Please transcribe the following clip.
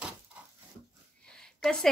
Kasi,